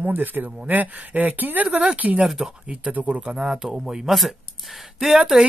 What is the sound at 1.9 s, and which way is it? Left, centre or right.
Speech, right.